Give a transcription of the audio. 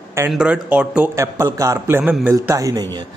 Android Auto, Apple CarPlay हमें मिलता ही नहीं है।